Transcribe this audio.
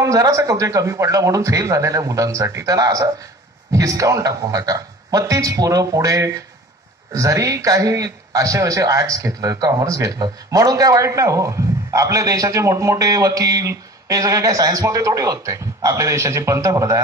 जरासं जे कमी पडलं म्हणून फेल झालेल्या मुलांसाठी त्यांना असं हिसकावून टाकू नका. मग तीच पोरं पुढे जरी काही असे असे आर्ट्स घेतलं, कॉमर्स घेतलं म्हणून काय वाईट नाही हो. आपल्या देशाचे मोठमोठे वकील हे सगळे काय सायन्समध्ये थोडी होते. आपल्या देशाचे पंतप्रधान.